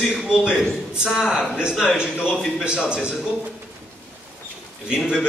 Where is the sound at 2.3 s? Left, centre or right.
Centre.